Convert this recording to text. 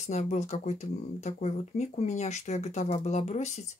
Был какой-то такой вот миг у меня, что я готова была бросить.